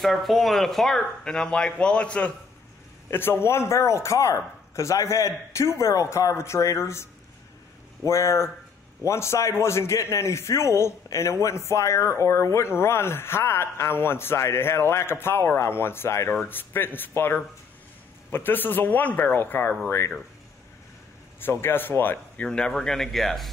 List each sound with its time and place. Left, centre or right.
0.0 s speech: centre
3.1 s speech: left
21.4 s speech: left
22.4 s speech: centre